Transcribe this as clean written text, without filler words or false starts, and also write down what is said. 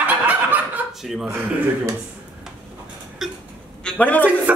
知りません。じゃあいきます。マリモ千